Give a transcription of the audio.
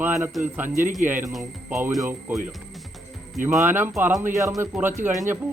വിമാനത്തിൽ സഞ്ചരിക്കുകയായിരുന്നു Paulo Coelho. വിമാനം പറന്നുയർന്ന് കുറച്ചു കഴിഞ്ഞപ്പോൾ